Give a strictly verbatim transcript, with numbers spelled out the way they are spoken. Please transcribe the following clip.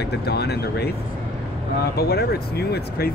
Like the Dawn and the Wraith. Uh, but whatever, it's new, it's crazy.